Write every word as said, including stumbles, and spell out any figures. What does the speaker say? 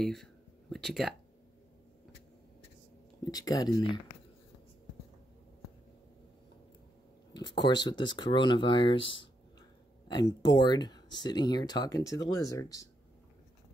What you got? What you got in there? Of course, with this coronavirus, I'm bored sitting here talking to the lizards.